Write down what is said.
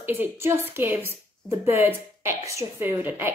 Is it just gives the birds extra food and